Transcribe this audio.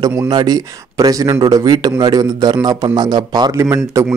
முன்னாடி, பிரசிடெண்ட்டோட வீட்டு முன்னாடி வந்து தர்ணா பண்ணாங்க. பார்லிமெண்ட்டு.